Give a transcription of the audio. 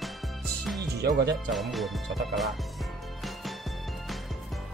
黐住咗個啫，就咁換就得㗎啦。